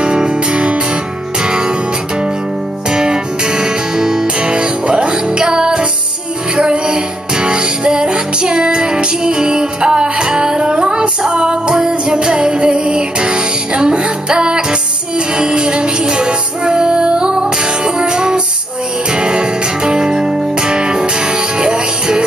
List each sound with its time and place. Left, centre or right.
0.0 s music: right
2.9 s music: right
4.4 s music: right
5.4 s music: right